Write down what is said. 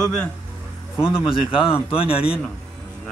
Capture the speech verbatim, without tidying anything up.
Fundo musical Antônio Arino.